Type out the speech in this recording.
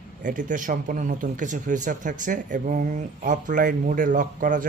এটিতে সম্পূর্ণ নতুন কিছু ফিচার থাকছে এবং অফলাইন মোডে লক করা যাবে।